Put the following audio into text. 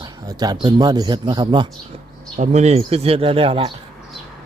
อาจารย์เพิ่นบ่ได้เฮ็ดนะครับเนาะ ตอนมื้อนี้คือสิเฮ็ดได้แล้วล่ะ